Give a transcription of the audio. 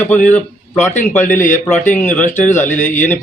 पण इथं प्लॉटिंग पडलेली आहे, प्लॉटिंग रजिस्टरी झालेली आहे. याने.